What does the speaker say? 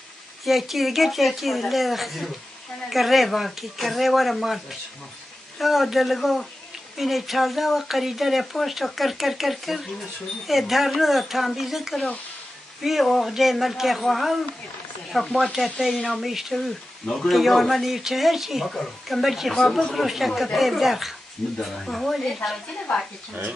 Yekî digirt, yekî lê dixist, ki rê vakî, ki rê were mal kî. La diligo bînê çalda we qerîderê poşto kir, kir, kir, kir. Ê derno da tambî zikiro. Wî oxdê milkê xwe hew, hukmatê pê îna mişte wî. Ki yarmenî çi her çî, ki milkî xwe bifroşte, ki pê derx. Wa.